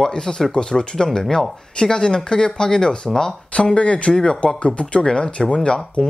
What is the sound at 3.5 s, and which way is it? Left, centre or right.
Speech, left.